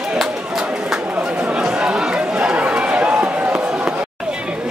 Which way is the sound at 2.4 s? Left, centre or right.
Right.